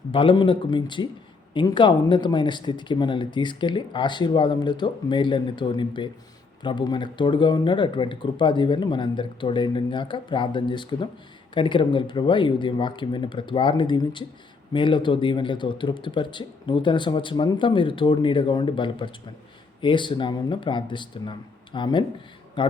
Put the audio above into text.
బలమునకు మించి ఇంకా ఉన్నతమైన స్థితికి మనల్ని తీసుకెళ్ళి ఆశీర్వాదములతో మేళ్ళన్నితో నింపే ప్రభు మనకు తోడుగా ఉన్నాడు. అటువంటి కృపా దీవెనలు మనందరికి తోడైండుగాక. ప్రార్థన చేసుకుందాం. కనికరం గల ప్రభు, ఈ ఉదయం వాక్యం విన్న ప్రతి వారిని దీవించి మేళ్లతో దీవెనలతో తృప్తిపరిచి నూతన సంవత్సరం అంతా మీరు తోడు నీడగా ఉండి బలపరచమని ఏసు నామంలో ప్రార్థిస్తున్నాం. ఆమెన్.